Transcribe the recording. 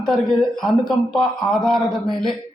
ಅನುಕಂಪ ಆಧಾರದ ಮೇಲೆ.